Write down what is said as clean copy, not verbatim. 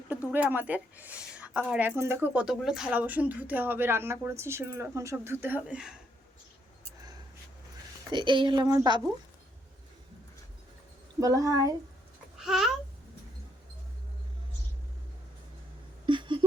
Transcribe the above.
একটু দূরে আমাদের। আর এখন দেখো কতগুলো থালা বাসন ধুতে হবে, রান্না করেছি সেগুলো এখন সব ধুতে হবে। তো এই হলো আমার বাবু, বলো হাই। হ্যাঁ।